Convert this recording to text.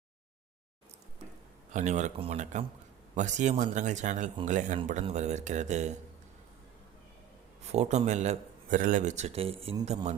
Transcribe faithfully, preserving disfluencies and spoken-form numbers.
அனைவருக்கும் வணக்கம். வசிய மந்திரங்கள் சேனல் உங்களை அன்புடன் வரவேற்கிறது. ஃபோட்டோ மேலே விரலை வச்சுட்டு இந்த மந்திரம்.